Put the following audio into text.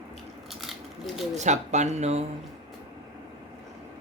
56।